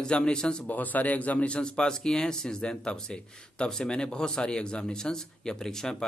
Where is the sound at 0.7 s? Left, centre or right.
Left.